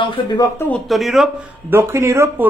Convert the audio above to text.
অংশে বিভক্ত, উত্তর ইউরোপ, দক্ষিণ ইউরোপ,